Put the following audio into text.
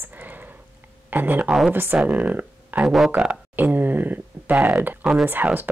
And then all of a sudden, I woke up in bed on this houseboat.